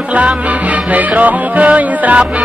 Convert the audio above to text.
ស្លាំស្រីត្រង់ឃើញស្រាប់។